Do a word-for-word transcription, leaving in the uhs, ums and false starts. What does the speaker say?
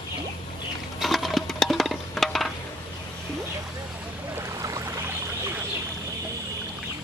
(no speech)